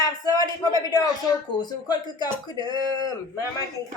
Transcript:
สวัสดีพ่อแม่พี่น้องสู่ขู่สู่คนคือเก่าคือเดิม มา มากินข้าว